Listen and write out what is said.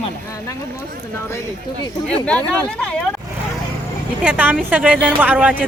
इथे आता आम्ही सगळेजण वारुळाचे.